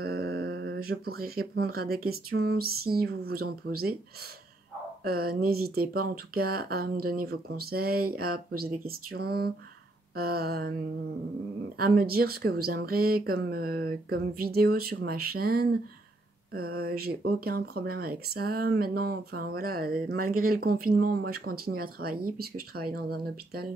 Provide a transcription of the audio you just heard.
Je pourrai répondre à des questions si vous vous en posez. N'hésitez pas en tout cas à me donner vos conseils, à poser des questions, à me dire ce que vous aimeriez comme vidéo sur ma chaîne. J'ai aucun problème avec ça. Maintenant, enfin voilà, malgré le confinement, moi je continue à travailler puisque je travaille dans un hôpital.